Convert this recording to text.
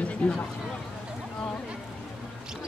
No.